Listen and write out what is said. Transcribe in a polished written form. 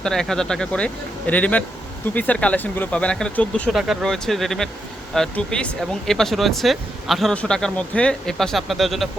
আপনারা 1000 টাকা করে রেডিমেড টু পিসের কালেকশনগুলো পাবেন। এখানে 1400 টাকার রয়েছে readymade two piece এবং এ পাশে রয়েছে 1800 টাকার মধ্যে। এ পাশে আপনাদের জন্য।